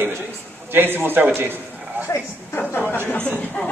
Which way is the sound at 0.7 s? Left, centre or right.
Right.